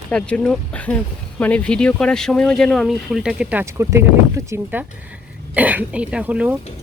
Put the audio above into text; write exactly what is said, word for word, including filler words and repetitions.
তার জন্য মানে ভিডিও করার সময়ও যেন আমি ফুলটাকে টাচ করতে গেলে একটু চিন্তা। এটা হলো।